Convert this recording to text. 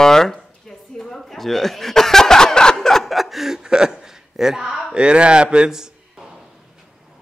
Guess who woke up at 8? It happens.